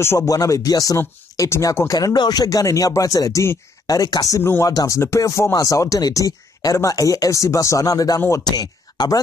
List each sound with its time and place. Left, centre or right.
0.0 s speech: left
0.3 s speech: left
4.4 s speech: left
4.6 s speech: left